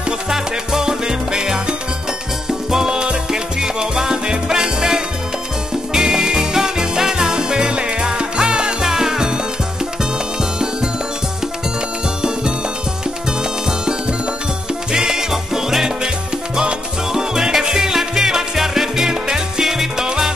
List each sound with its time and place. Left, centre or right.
0.3 s music: centre
14.9 s music: centre